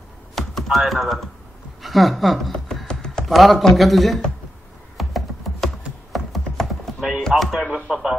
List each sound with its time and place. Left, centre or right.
0.4 s typing: centre
1.8 s speech: centre
2.9 s music: centre
3.3 s a man's voice: centre
4.9 s computer keyboard: centre
6.1 s music: centre
7.0 s chopping: centre
7.3 s a man's voice: centre
7.7 s music: centre